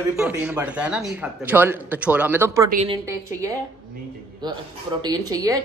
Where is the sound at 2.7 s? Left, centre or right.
Right.